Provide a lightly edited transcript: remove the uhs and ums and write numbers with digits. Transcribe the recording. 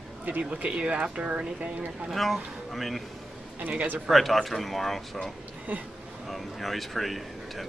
Did he look at you after or anything? Or kind of? No, I mean, I know you guys are probably talk to him tomorrow, so you know, he's pretty intense.